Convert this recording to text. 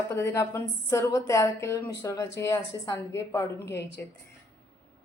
पद्धतीने आपण सर्व तयार केलेल्या मिश्रणाचे हे असे सांडगे पाडून घ्यायचे.